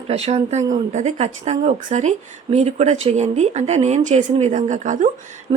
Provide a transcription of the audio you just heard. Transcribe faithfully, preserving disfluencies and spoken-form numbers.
ప్రశాంతంగా ఉంటుంది. ఖచ్చితంగా ఒకసారి మీరు కూడా చేయండి. అంటే నేను చేసిన విధంగా కాదు.